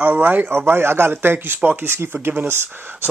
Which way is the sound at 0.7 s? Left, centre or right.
Right.